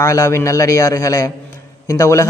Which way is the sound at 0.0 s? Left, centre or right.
Left.